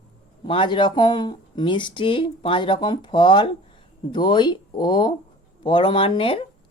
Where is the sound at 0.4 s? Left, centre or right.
Centre.